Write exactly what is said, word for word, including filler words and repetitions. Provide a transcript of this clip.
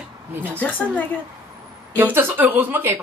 Mais Il y a personne, ma gueule. Et de toute façon, heureusement qu'il y avait.